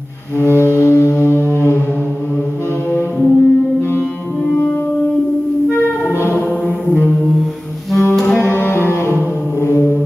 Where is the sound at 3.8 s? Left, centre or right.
Left.